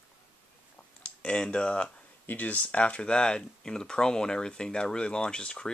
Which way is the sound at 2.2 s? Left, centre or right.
Left.